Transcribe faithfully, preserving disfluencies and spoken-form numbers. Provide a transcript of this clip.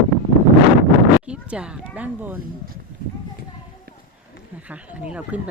คลิปจากด้านบน นะคะ อันนี้เราขึ้นไป